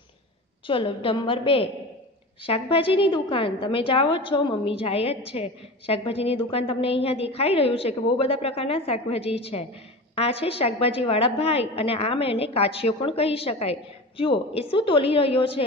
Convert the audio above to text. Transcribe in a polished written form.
ચલો, નંબર 2, શાકભાજીની દુકાન. તમે જાઓ છો, મમ્મી જાય જ છે. શાકભાજીની દુકાન તમને અહીંયા દેખાઈ રહ્યું છે કે બહુ બધા પ્રકારના શાકભાજી છે. આ છે શાકભાજીવાળા ભાઈ અને આમ એને કાછિયો પણ કહી શકાય. જુઓ, એ શું તોલી રહ્યો છે?